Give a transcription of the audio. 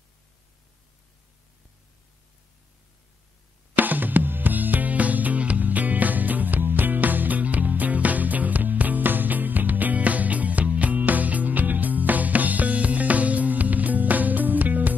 (no speech)